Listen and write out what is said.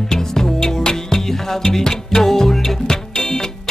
The story have been told.